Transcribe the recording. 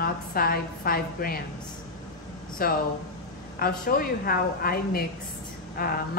Oxide 5 grams. So I'll show you how I mixed.